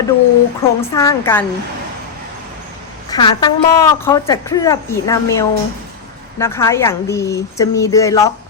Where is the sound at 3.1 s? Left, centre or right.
Centre.